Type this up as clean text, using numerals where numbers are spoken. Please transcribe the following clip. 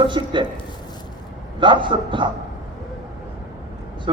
척식대, 랍스타.